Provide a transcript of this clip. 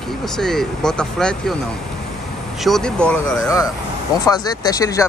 Aqui você bota flat ou não. Show de bola, galera. Olha, vamos fazer teste. Ele já